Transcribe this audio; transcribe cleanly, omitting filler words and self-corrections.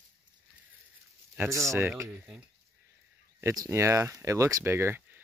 That's sick. Earlier, you think? Yeah, it looks bigger.